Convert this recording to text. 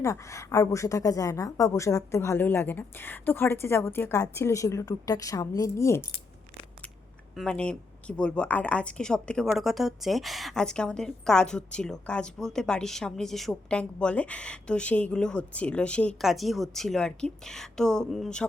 না আর বসে থাকা যায় না বা বসে থাকতে ভালোও লাগে না। তো ঘরের যে যাবতীয় কাজ ছিল সেগুলো টুকটাক সামলে নিয়ে, মানে কি বলবো, আর আজকে সবথেকে বড় কথা হচ্ছে আজকে আমাদের কাজ হচ্ছিল। কাজ বলতে বাড়ির সামনে যে সোপ ট্যাঙ্ক বলে, তো সেইগুলো হচ্ছিল, সেই কাজই হচ্ছিল আর কি। তো।